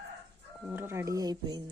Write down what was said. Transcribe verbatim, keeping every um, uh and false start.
కూర రెడీ అయిపోయింది.